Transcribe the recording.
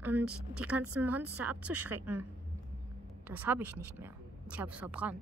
Und die ganzen Monster abzuschrecken. Das habe ich nicht mehr. Ich habe es verbrannt.